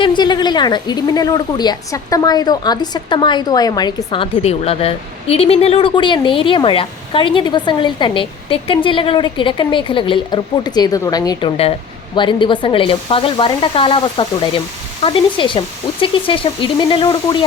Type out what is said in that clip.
ജില്ലകളിലാണ് ഇടിമിന്നലോട് കൂടിയ ശക്തമായതോ അതിശക്തമായതോ ആയ മഴയ്ക്ക് സാധ്യതയുള്ളത്. ഇടിമിന്നലോട് കൂടിയ നേരിയ മഴ കഴിഞ്ഞ ദിവസങ്ങളിൽ തന്നെ തെക്കൻ ജില്ലകളുടെ കിഴക്കൻ മേഖലകളിൽ റിപ്പോർട്ട് ചെയ്തു തുടങ്ങിയിട്ടുണ്ട്. വരും ദിവസങ്ങളിലും പകൽ വരണ്ട കാലാവസ്ഥ തുടരും. അതിനുശേഷം ഉച്ചയ്ക്ക് ശേഷം ഇടിമിന്നലോട് കൂടിയ